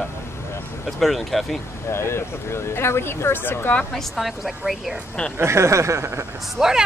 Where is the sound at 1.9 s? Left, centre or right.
Left.